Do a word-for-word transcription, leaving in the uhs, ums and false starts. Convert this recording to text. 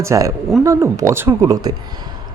যায় অন্যান্য বছরগুলোতে।